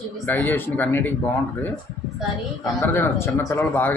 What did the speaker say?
డైజెషన్కి అన్నిటికీ బాగుంటుంది. అందరూ తినరు, చిన్నపిల్లలు బాగా.